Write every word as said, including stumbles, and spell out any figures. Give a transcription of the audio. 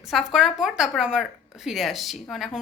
সাফ করার পর তারপর আবার ফিরে আসছি, কারণ এখন।